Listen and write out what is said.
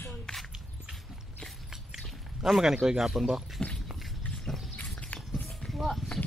Ah, magkani ko gapon ba? Wa.